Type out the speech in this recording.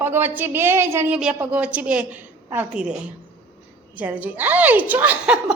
પગ વચ્ચે બે જણીઓ, બે પગો વચ્ચે બે આવતી રહે. જ્યારે જોઈ આ ચો.